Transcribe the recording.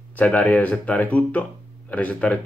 C'è da resettare tutto.